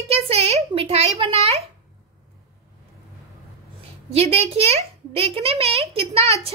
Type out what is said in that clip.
तरीके से मिठाई बनाए। ये देखिए, देखने में कितना अच्छा।